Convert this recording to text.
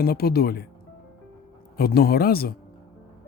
На Подолі. Одного разу.